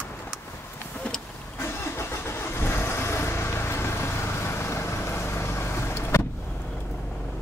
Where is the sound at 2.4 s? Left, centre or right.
Left.